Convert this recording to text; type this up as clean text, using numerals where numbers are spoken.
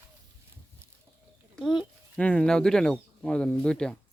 নাও, দুইটা নাও, তোমার জন্য দুইটা।